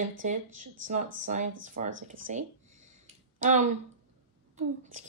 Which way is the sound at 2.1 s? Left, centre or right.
Right.